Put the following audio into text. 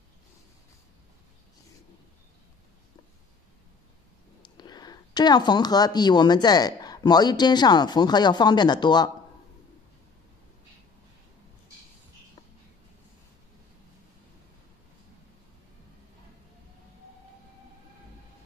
这样缝合比我们在毛衣针上缝合要方便得多。